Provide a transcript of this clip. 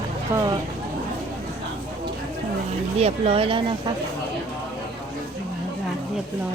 ก็ ถวายเรียบร้อยแล้วนะคะ ถวายบาตรเรียบร้อย